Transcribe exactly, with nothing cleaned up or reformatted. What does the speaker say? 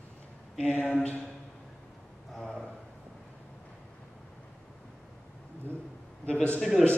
And uh, the, the vestibular